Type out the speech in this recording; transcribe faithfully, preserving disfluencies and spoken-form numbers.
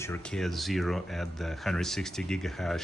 K S zero at the one hundred sixty gigahash.